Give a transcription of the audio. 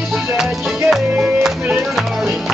That you gave me, little darling.